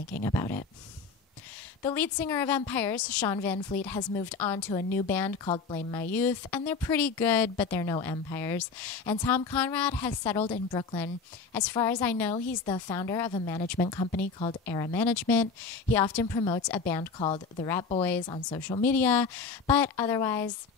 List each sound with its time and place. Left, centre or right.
0.2 s speech: centre
1.8 s a woman's voice: centre
14.2 s speech: left
14.7 s a woman's voice: centre